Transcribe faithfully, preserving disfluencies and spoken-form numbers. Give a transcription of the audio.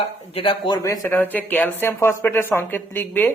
যেটা করবে সেটা হচ্ছে ক্যালসিয়াম ফসফেটের সংকেত লিখবে।